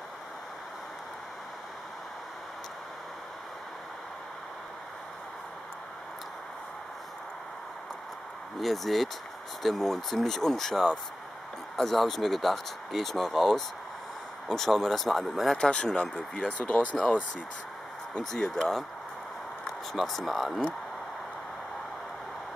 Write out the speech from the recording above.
Wie ihr seht, ist der Mond ziemlich unscharf. Also habe ich mir gedacht, gehe ich mal raus und schaue mir das mal an mit meiner Taschenlampe, wie das so draußen aussieht. Und siehe da, ich mache sie mal an.